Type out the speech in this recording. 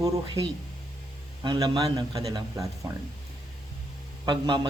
Puro hate ang laman ng kanilang platform.